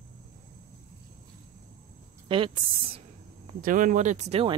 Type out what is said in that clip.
It's doing what it's doing.